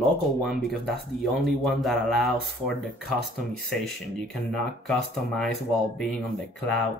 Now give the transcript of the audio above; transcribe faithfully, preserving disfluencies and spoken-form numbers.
Local one because that's the only one that allows for the customization. You cannot customize while being on the cloud.